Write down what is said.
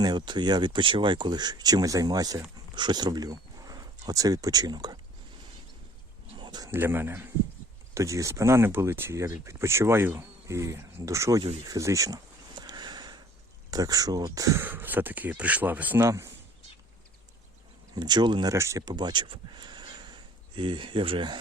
От я відпочиваю, коли чимось займаюся, щось роблю. Оце відпочинок. От, для мене. Тоді спина не болить, я відпочиваю і душою, і фізично. Так що от все-таки прийшла весна. Бджоли нарешті я побачив. І я вже.